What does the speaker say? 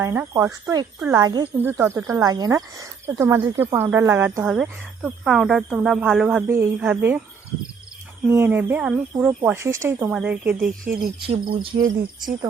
না, কষ্ট একটু লাগে কিন্তু ততটা লাগে না। তো তোমাদেরকে পাউডার লাগাতে হবে। তো পাউডার তোমরা ভালোভাবে এইভাবে নিয়ে নেবে। আমি পুরো প্রসেসটাই তোমাদেরকে দেখিয়ে দিচ্ছি, বুঝিয়ে দিচ্ছি। তো।